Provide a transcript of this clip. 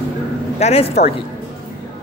That is Fergie.